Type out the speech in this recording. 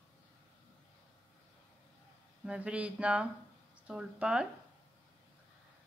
Med vridna stolpar.